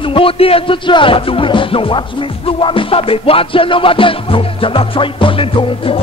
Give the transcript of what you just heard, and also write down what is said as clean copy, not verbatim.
Who dare to try? Do it. No watch Miss Blue and Mr. Big. Watch you now again. No, gyal a try, but they don't.